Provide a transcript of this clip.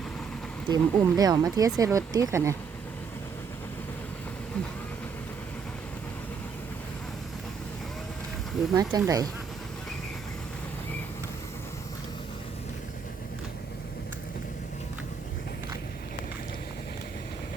เต็มอุ้มแล้วมาเทใส่รถติค่ะเนี่ย หรือมาจังใด